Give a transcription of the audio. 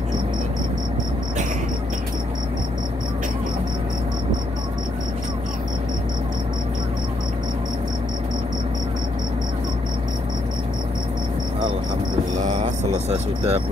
Alhamdulillah selesai sudah.